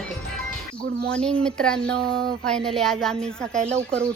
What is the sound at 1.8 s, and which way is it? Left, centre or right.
Speech, right.